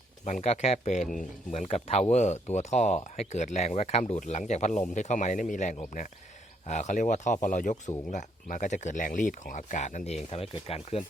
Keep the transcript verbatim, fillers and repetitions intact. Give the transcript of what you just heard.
มันก็แค่เป็นเหมือนกับ tower ตัวท่อให้เกิดแรง vacuum ดูดหลังจากพัดลมที่เข้ามาในนี้มีแรงอบเนี่ย เขาเรียกว่าท่อพอเรายกสูงละมันก็จะเกิดแรงรีดของอากาศนั่นเองทำให้เกิดการเคลื่อน